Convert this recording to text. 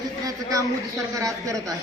खेचण्याचं काम मोदी सरकार आज करत आहे.